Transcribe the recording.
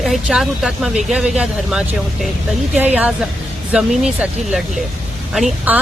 हे चार हुतात्मा वेगळ्या वेगळ्या धर्माचे होते, तरी ते ह्या जमिनीसाठी लढले आणि.